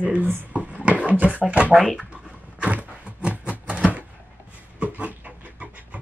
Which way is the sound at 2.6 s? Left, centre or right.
Right.